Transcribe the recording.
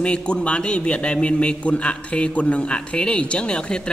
មេគុណបានទេវាដែលមានមេគុណអថេគុណនឹងអថេទេអញ្ចឹងអ្នកគ្នា។